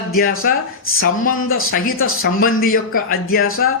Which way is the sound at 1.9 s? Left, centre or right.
Left.